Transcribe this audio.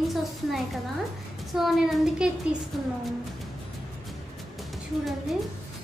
వస్తున్నాయి కదా, సో నేను అందుకే తీసుకున్నాను. చూడండి.